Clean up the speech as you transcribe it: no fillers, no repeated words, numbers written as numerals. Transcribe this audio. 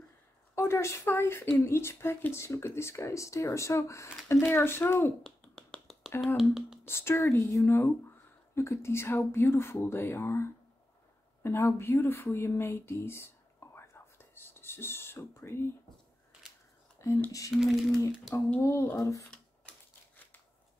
Oh, there's 5 in each package. Look at this, guys. They are so, and they are so sturdy, you know. Look at these, how beautiful they are. And how beautiful you made these. Oh, I love this. This is so pretty. And she made me a whole lot of